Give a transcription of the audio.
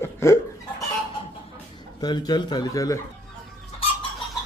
Tehlikeli tehlikeli.